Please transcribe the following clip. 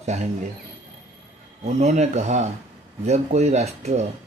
चाहेंगे। उन्होंने कहा, जब कोई राष्ट्र।